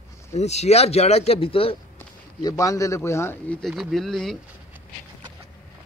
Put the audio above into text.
आनी शियार झाडाच्या भितर हे बांदलेले पळय हा, ही तेजी बिल्डींग.